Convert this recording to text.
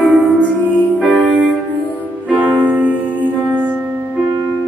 Beauty and the Beast.